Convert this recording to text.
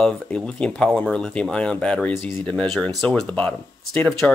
a lithium polymer, lithium ion battery is easy to measure, and so is the bottom. State of charge.